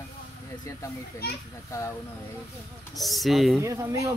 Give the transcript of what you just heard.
Que se sientan muy felices a cada uno de ellos. Sí. Así es, amigo.